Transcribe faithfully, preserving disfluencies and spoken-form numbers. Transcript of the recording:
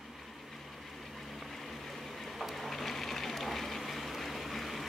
(no speech)